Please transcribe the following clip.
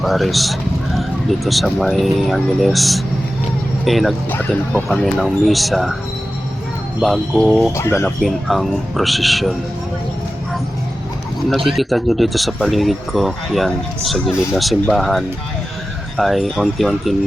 Paris dito sa may Angeles. Eh nag-attend po kami ng misa bago ganapin ang prosesyon. Nakikita nyo dito sa paligid ko, yan, sa gilid ng simbahan ay unti-unti.